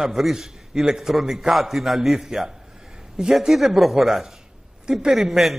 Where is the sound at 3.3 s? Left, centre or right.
Centre.